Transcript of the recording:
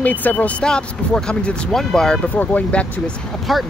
Made several stops before coming to this one bar before going back to his apartment.